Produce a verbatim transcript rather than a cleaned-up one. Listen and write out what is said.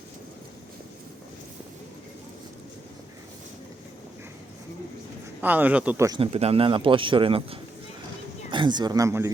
Але вже тут точно підемо не на площу Ринок. Звернемо лівіше.